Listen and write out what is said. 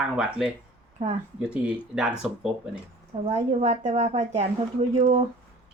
างวัดเลย ค่ะ อยู่ที่ด่านสมภพอันนี้ ถวายอยู่วัดแต่ว่าพระอาจารย์เพิ่นบ่อยู่